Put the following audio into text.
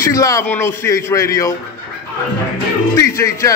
She live on OCH Radio. DJ Jazz.